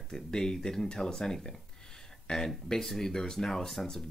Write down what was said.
They didn't tell us anything. And basically there's now a sense of